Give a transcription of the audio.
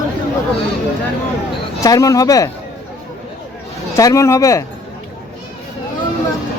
4 মণ হবে? 4 মণ হবে?